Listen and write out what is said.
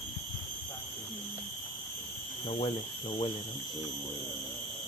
Lo huele, ¿no? Sí, muy bien.